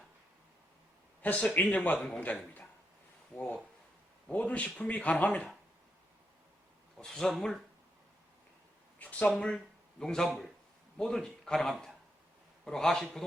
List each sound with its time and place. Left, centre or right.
1.2 s a man's voice: left
7.0 s a man's voice: centre
9.0 s a man's voice: left; by 13.2 s centre